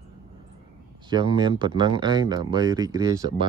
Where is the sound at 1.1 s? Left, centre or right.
Centre.